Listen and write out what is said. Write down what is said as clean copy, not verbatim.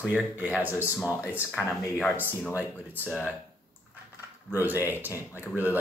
Clear. It has a small, it's kind of maybe hard to see in the light, but it's a rosé tint, like a really